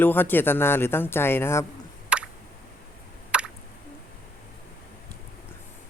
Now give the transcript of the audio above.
รู้เขาเจตนาหรือตั้งใจนะครับ